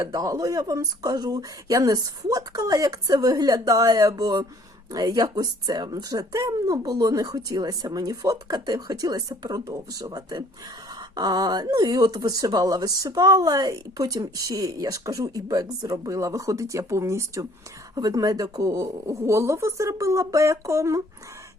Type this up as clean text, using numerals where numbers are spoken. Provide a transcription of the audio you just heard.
Виглядало, я вам скажу. Я не сфоткала, як це виглядає, бо якось це вже темно було, не хотілося мені фоткати, хотілося продовжувати. Ну і от вишивала, вишивала, і потім ще, я ж кажу, і бек зробила. Виходить, я повністю ведмедику голову зробила беком.